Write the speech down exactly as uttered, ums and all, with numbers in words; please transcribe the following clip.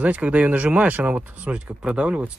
Знаете, когда ее нажимаешь, она вот, смотрите, как продавливается.